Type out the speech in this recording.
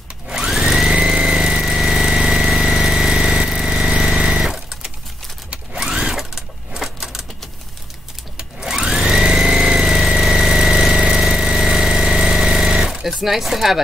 It's nice to have a